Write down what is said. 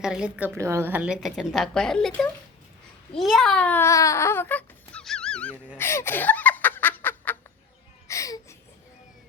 करायलेत, कपडे वाळू घालले, त्याच्यानं दाखवायला तर या बघा.